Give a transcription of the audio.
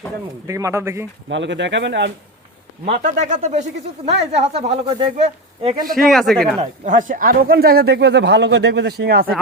দেখি মাথা দেখি। ভালো করে দেখাবেন। আর মাথা দেখাতে বেশি কিছু নাই, যে হাসা ভালো করে দেখবে এখানে শিং আছে কিনা? হ্যাঁ, আর ওখান জায়গায় দেখবে যে ভালো করে দেখবে যে শিং আছে।